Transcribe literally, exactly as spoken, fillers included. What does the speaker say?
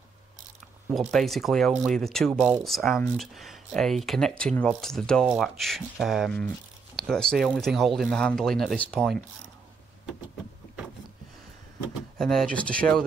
Well, basically only the two bolts and a connecting rod to the door latch. Um, that's the only thing holding the handle in at this point. And there, just to show